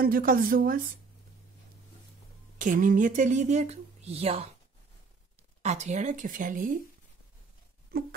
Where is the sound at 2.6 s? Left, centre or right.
Right.